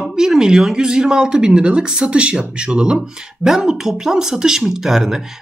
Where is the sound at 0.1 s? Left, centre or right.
Centre.